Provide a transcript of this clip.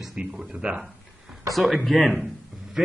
Equal to that. So again,